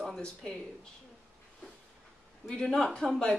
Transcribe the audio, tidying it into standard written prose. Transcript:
On this page. We do not come by